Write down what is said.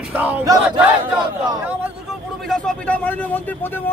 আমাদের দুর্গাপুর বিধানসভা বিধায়ক মাননীয় মন্ত্রী।